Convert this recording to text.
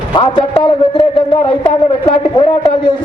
ఆ చట్టాలకు వ్యతిరేకంగా రైతాంగం ఎట్లాంటి పోరాటాలు చేసి.